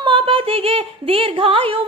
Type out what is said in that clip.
ಪತಿಗೆ ದೀರ್ಘಾಯು.